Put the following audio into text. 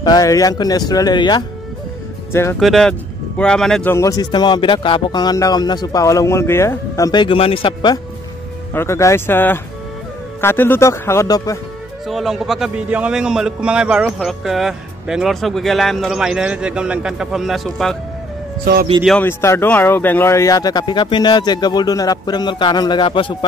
Area ko natural area. Jega kídé pura mane jungle system émpidak, kapo kangandak émna supak olo ngolu gíyé. Émpé gíman hisapé. Odokké guys, katíl dutok agot dopé. So longkopakké video ngém ngo mélík kumangai baru. Odokké Bangalore so gígela nolum ainé ainé jegam léngkan kapé émna supak so video start dung aru Bangalore area té kapé kapiné jega bulu dun appídém nolu kanam légapé supak.